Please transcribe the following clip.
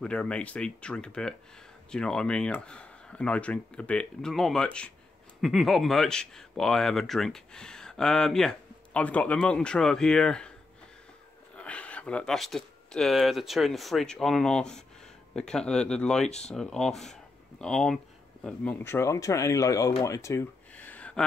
With their mates, they drink a bit. Do you know what I mean? And I drink a bit. Not much. Not much, but I have a drink. Yeah, I've got the remote control up here. That's the turn the fridge on and off, the lights off, on. Remote control. I can turn any light I wanted to.